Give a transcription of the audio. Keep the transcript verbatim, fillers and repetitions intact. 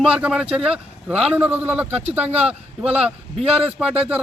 దుర్మార్గమైన చర్య. రానున్న రోజులలో ఖచ్చితంగా ఇవాళ బీఆర్ఎస్ పార్టీ అయితే.